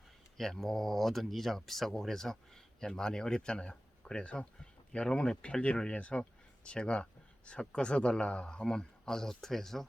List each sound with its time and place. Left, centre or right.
0.3 s speech: centre